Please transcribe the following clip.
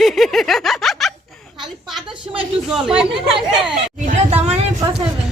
খালি পাতের সময় একটু জলে। ভিডিও দামানে পছাবে।